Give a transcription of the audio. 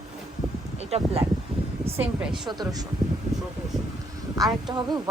এটা black, same price 1700। 1700। আর একটা হবে।